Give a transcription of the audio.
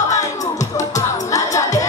Bangla.